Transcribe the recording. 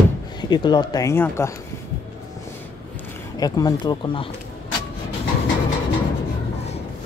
इकलौता है यहाँ का। एक मिनट रुकना।